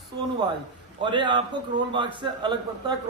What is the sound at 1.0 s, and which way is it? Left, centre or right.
A man's voice, centre.